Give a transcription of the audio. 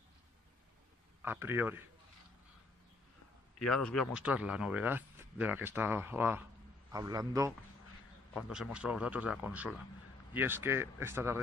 A priori. Y ahora os voy a mostrar la novedad de la que estaba hablando cuando os he mostrado los datos de la consola. Y es que esta tarde